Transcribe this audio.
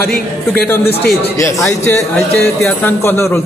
To get on the stage. Yes. आयचे तियात्रान कसलो role?